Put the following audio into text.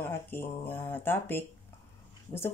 Aking topic. Gusto